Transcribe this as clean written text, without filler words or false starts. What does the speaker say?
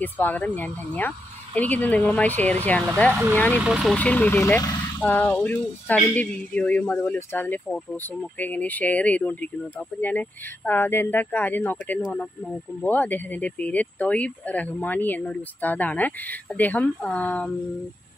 സ്വാഗതം. ഞാൻ ധന്യ. എനിക്കിന്ന് നിങ്ങളുമായി ഷെയർ ചെയ്യാനുള്ളത്, ഞാനിപ്പോൾ സോഷ്യൽ മീഡിയയിൽ ഒരു ഉസ്താദിന്റെ വീഡിയോയും അതുപോലെ ഉസ്താദിന്റെ ഫോട്ടോസും ഒക്കെ ഇങ്ങനെ ഷെയർ ചെയ്തുകൊണ്ടിരിക്കുന്നു. അപ്പോൾ ഞാൻ അതെന്താ കാര്യം നോക്കട്ടെ എന്ന് നോക്കുമ്പോൾ അദ്ദേഹത്തിന്റെ പേര് തൊയ്ബ് റഹ്മാനി എന്നൊരു ഉസ്താദാണ്. അദ്ദേഹം.